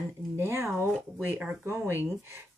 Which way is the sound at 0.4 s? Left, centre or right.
Right.